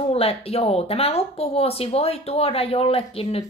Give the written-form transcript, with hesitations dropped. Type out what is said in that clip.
Joo, tämä loppuvuosi voi tuoda jollekin nyt.